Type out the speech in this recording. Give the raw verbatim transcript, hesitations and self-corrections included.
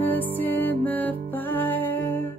In the fire.